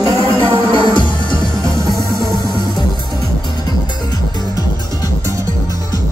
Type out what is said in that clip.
(no speech)